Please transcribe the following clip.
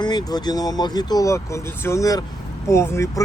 Дводінова магнітола, кондиціонер, повний.